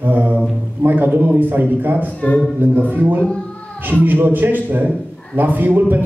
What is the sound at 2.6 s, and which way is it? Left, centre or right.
A man's voice, right.